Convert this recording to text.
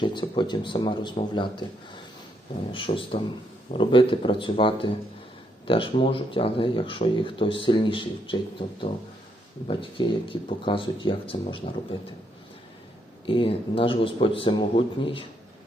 Вчиться потім сама розмовляти, щось там робити, працювати теж можуть, але якщо їх хтось сильніший вчить, тобто батьки, які показують, як це можна робити. І наш Господь Всемогутній.